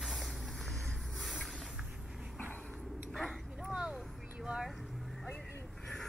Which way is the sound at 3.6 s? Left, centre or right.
Centre.